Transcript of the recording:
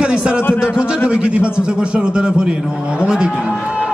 Di stare attento al concerto perché ti faccio sequestrare un telefonino, come ti chiami?